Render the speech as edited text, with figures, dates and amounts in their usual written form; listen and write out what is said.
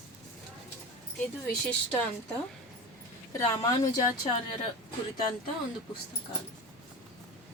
ಇದು ವಿಶಿಷ್ಟ ಅಂತ ರಾಮಾನುಜಾಚಾರ್ಯರ ಕುರಿತಂತ ಒಂದು ಪುಸ್ತಕ.